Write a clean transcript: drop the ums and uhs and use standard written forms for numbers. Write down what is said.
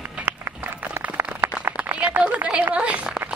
ありがとうございます。